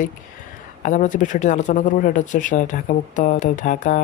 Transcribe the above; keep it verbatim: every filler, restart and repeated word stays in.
আজ আমরা যে বিষয়টি আলোচনা করবো সেটা হচ্ছে ঢাকা মুক্ত ঢাকা।